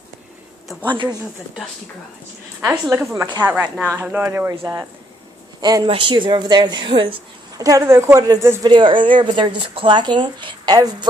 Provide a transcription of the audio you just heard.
The wonders of the dusty garage. I'm actually looking for my cat right now. I have no idea where he's at. And my shoes are over there. I tried to record this video earlier, but they were just clacking every.